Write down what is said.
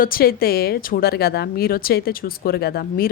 వచ్చి అయితే చూడరు కదా, మీరు వచ్చి అయితే చూసుకోరు కదా. మీరు.